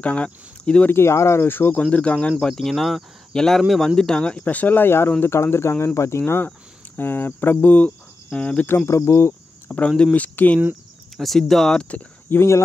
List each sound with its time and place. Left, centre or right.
0.0 s speech: centre
0.8 s speech: left
1.5 s speech: left
1.8 s speech: left
2.4 s speech: centre; by 6.5 s left
7.0 s cricket: left
8.6 s cricket: left
9.7 s speech: centre
11.1 s speech: centre
12.3 s speech: left